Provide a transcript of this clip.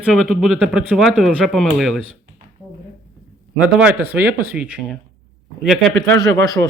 Цього ви тут будете працювати, ви вже помилились. Добре. Надавайте своє посвідчення, яке підтверджує вашу.